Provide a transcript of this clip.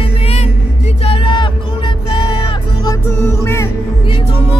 Dites-leur qu'on est prêt à tout retourner. Dites au